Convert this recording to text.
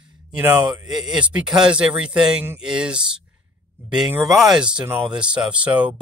You know, it's because everything is being revised and all this stuff. So,